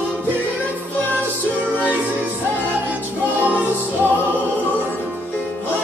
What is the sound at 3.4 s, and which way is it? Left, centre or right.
Music, right.